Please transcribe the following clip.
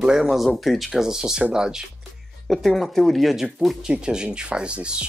Problemas ou críticas à sociedade. Eu tenho uma teoria de por que que a gente faz isso.